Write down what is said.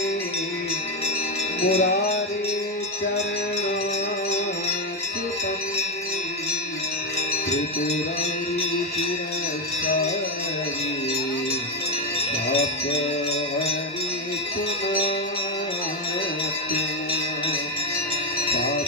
Murari चरणाच्युतं Tripurari शिरसारी पापहरि पुनातु।